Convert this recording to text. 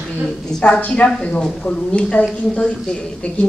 Táchira, pero columnista de Quinto